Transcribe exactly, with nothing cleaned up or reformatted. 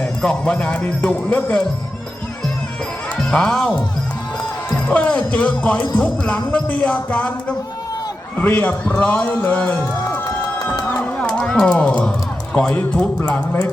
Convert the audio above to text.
กล้องวนานี่ดุเหลือเกิน อ้าว เอ้ยเจอก่อยทุบหลังแล้วมีอาการครับ เรียบร้อยเลย โอ้ ก่อยทุบหลังเลย